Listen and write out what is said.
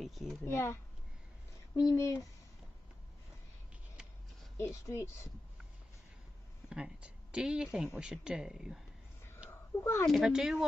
Squeaky, isn't it? Yeah. When you move, it squeaks. Right. Do you think we should do... If I do